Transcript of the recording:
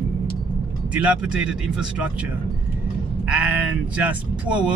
Dilapidated infrastructure and just poor.